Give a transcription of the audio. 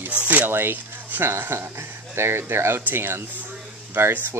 You silly. They're 010s. Very sweet.